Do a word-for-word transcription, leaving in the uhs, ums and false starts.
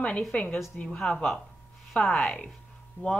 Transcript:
How many fingers do you have up? Five. One.